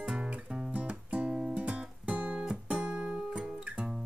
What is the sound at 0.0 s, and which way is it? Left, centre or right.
Music, centre.